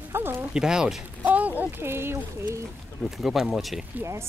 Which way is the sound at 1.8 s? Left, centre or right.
Right.